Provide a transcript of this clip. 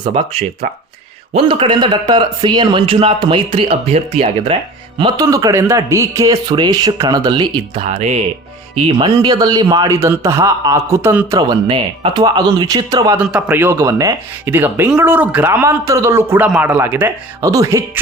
ಲೋಕಸಭಾ ಕ್ಷೇತ್ರ. ಒಂದು ಕಡೆಯಿಂದ doctor CN Manjunath ಮೈತ್ರಿ ಅಭ್ಯರ್ಥಿಯಾಗಿದ್ರೆ, ಮತ್ತೊಂದು ಕಡೆಯಿಂದ DK Suresh ಕಣದಲ್ಲಿ ಇದ್ದಾರೆ. ಈ ಮಂಡ್ಯದಲ್ಲಿ ಮಾಡಿದಂತಹ ಆ ಕುತಂತ್ರವನ್ನೇ ಅಥವಾ ಅದೊಂದು ವಿಚಿತ್ರವಾದಂತಹ ಪ್ರಯೋಗವನ್ನೇ ಇದೀಗ ಬೆಂಗಳೂರು ಗ್ರಾಮಾಂತರದಲ್ಲೂ ಕೂಡ ಮಾಡಲಾಗಿದೆ. ಅದು ಹೆಚ್ಚು.